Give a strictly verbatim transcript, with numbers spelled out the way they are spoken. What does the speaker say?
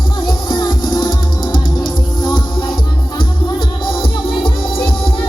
พอเห็นอ้ายมาบ้านพี่สิงห์น้องก็ยังตามหายกไปทั้งชิง